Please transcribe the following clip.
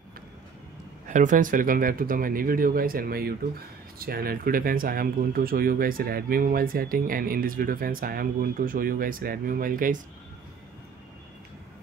Hello friends, welcome back to my new video guys and my YouTube channel. Today friends, I am going to show you guys Redmi mobile setting, and in this video friends, I am going to show you guys Redmi mobile guys.